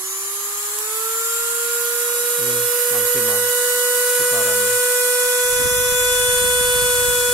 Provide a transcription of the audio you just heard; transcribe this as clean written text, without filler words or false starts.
Ini maksimal putarannya.